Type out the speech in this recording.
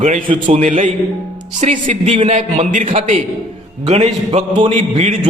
ગણેશ ઉત્સવને લઈ શ્રી સિદ્ધિવિનાયક મંદિર ખાતે ગણેશ ભક્તોની ભીડ.